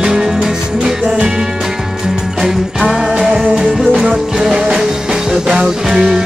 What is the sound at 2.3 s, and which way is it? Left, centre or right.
Music, centre.